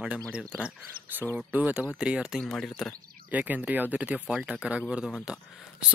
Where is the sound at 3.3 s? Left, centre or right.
Right.